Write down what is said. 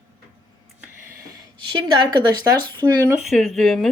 Şimdi arkadaşlar suyunu süzdüğümüz